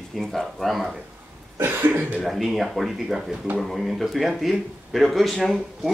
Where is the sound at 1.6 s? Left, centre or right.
Right.